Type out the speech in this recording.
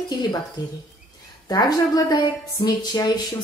Или бактерий. Также обладает смягчающим.